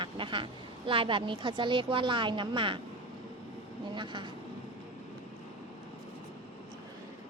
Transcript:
นะคะ ลายแบบนี้เขาจะเรียกว่าลายน้ำหมาก นี่นะคะ